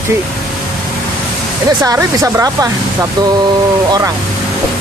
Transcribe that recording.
Ini sehari bisa berapa satu orang?